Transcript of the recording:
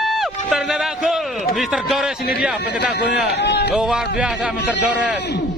Ternyata gol Mr. Dores, ini dia pencetak golnya. Luar biasa Mr. Dores.